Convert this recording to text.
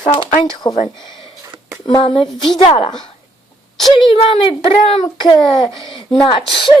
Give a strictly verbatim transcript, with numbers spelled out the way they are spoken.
V Eindhoven. Mamy Vidala. Czyli mamy bramkę na trzy.